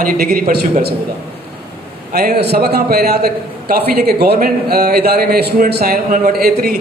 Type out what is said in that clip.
پنهنجي ڊگري پرسيو ڪري سگهو ٿا. ۽ سڀ کان پهريان ته ڪافي جيڪي گورنمينٽ اداري ۾ اسٽوڊنٽس آهن، انهن وٽ ايتري.